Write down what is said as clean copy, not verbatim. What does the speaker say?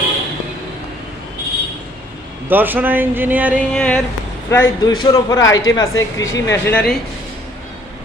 দর্শনা ইঞ্জিনিয়ারিংয়ের প্রায় 200-র ওপরে আইটেম আছে কৃষি মেশিনারি।